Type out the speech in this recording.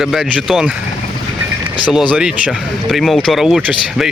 Жеребець Жетон, село Заріччя, приймав вчора участь.